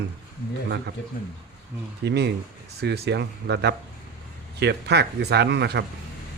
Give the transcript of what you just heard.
นะครับ ที่มีชื่อเสียงระดับเขตภาคอีสานนะครับ